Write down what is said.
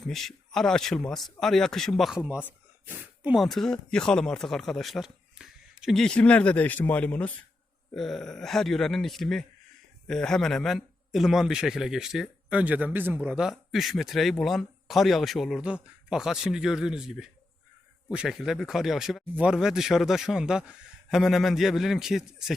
Arı açılmaz, arıya kışın bakılmaz. Bu mantığı yıkalım artık arkadaşlar. Çünkü iklimler de değişti malumunuz. Her yörenin iklimi hemen hemen ılıman bir şekilde geçti. Önceden bizim burada 3 metreyi bulan kar yağışı olurdu. Fakat şimdi gördüğünüz gibi bu şekilde bir kar yağışı var ve dışarıda şu anda hemen hemen diyebilirim ki.